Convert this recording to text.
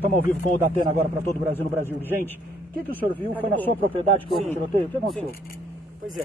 Estamos ao vivo com o Datena agora para todo o Brasil, no Brasil Urgente. O que o senhor viu? Foi na sua propriedade que houve o tiroteio? O que aconteceu? Sim. Pois é.